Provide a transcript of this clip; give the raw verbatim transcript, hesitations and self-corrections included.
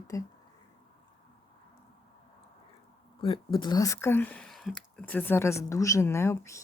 Будь ласка, це зараз дуже необхідно.